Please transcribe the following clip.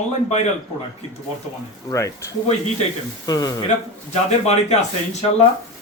Online viral product কিন্তু বর্তমানে। খুবই হিট আইটেম। এটা যাদের বাড়িতে আছে ইনশাল্লাহ।